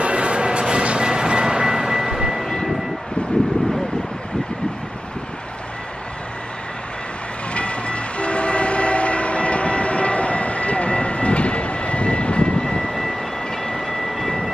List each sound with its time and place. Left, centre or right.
0.0 s vehicle: right; by 2.4 s centre
7.5 s train: left
12.8 s vehicle: centre
13.7 s vehicle: centre